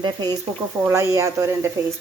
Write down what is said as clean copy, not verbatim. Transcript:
എന്റെ Facebook follow ചെയ്യാത്തവർ എന്റെ.